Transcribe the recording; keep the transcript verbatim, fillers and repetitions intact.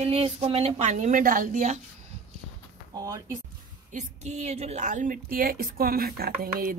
लिए इसको मैंने पानी में डाल दिया और इस इसकी ये जो लाल मिट्टी है इसको हम हटा देंगे।